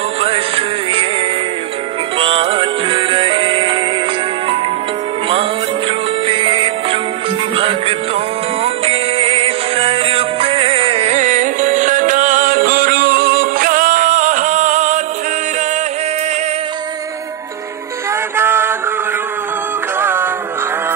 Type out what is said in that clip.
बस ये बात रहे, मातृ पितृ भक्तों के सर पे सदा गुरु का हाथ रहे, सदा गुरु का।